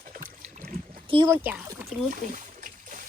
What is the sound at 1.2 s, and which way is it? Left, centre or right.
Speech, centre.